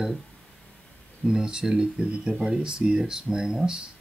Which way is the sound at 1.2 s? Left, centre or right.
Centre.